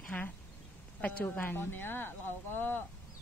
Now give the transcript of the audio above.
คะ ปัจจุบัน ตอนนี้เราก็